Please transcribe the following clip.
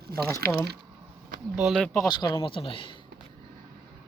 প্রকাশ করার বলে প্রকাশ করার মতো নয়।